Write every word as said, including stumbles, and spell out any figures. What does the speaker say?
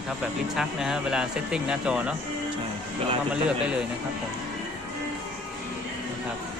ครับแบบลิ้นชักนะฮะเวลา setting หน้าจอเนาะ ใช่ เราเข้ามาเลือกได้เลยนะครับผม นะครับ